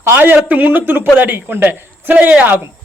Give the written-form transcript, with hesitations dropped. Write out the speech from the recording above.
1330 அடி கொண்ட சிலையே ஆகும்.